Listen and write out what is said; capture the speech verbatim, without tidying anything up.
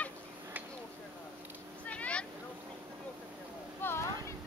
Vilken?